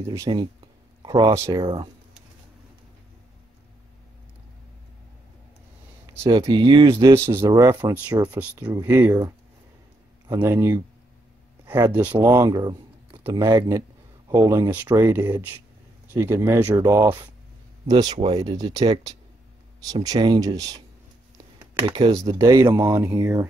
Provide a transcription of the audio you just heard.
There's any cross error. So if you use this as the reference surface through here, and then you had this longer with the magnet holding a straight edge, so you can measure it off this way to detect some changes, because the datum on here